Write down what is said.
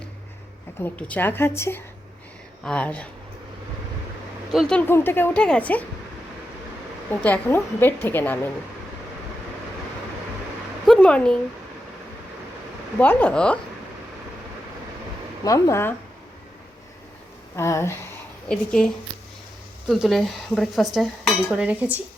এখন একটু চা খাচ্ছে। আর তুলতুল ঘুম থেকে উঠে গেছে, কিন্তু এখনও বেড থেকে নামেনি। গুড মর্নিং বলো মাম্মা। আর এদিকে তুলতুলের ব্রেকফাস্টটা রেডি করে রেখেছি।